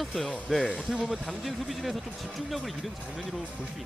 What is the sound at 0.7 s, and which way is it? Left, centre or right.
Speech, right.